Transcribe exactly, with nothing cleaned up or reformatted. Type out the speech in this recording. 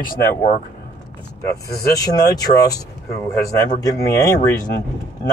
Network, a physician that I trust, who has never given me any reason.